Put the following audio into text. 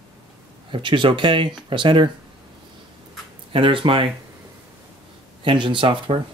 I choose OK, press enter, and there's my engine software.